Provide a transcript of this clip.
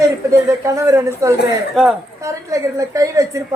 இருப்பது என்னுடைய கணவர் சொல்றேன். கரண்ட்ல கை வச்சிருப்பா.